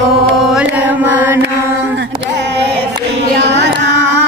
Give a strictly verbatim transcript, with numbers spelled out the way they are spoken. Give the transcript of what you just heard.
बोल मना जय सिया राम।